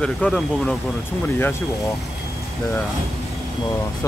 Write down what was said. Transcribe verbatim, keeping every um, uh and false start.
그런 부분은 충분히 이해하시고, 네, 뭐.